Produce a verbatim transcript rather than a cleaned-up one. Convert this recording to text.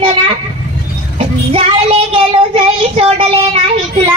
जाळले गेलो जरी सोडले नाही तुला.